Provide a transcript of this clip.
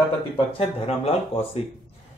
प्रतिपक्ष है धर्मलाल कौशिक।